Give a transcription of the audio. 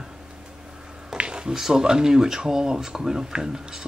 So that I knew which hole I was coming up in. So.